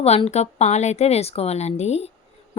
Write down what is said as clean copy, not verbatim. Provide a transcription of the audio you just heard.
1 cup పాలు అయితే వేసుకోవాలండి.